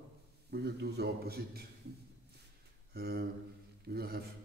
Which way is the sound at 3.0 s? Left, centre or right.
Right.